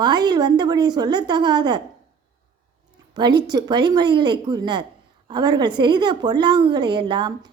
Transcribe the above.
வாயில் வந்தபடி சொல்லத்தகாத பழிமொழிகளை கூறினர். அவர்கள் செய்த பொல்லாங்குகளை எல்லாம்.